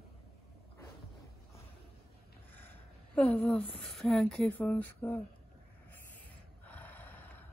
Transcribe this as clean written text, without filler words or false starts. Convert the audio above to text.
I love pancake from sky.